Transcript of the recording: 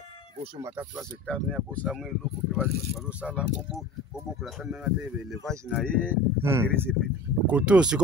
Kosomba ata 3 hectare ne akosala mwa eloko mpe bato bazosala, kobokola ata ndenge ata élevage na ye, aterese epepi. Koto sikoyo.